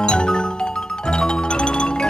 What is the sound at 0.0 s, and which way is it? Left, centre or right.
Music, left.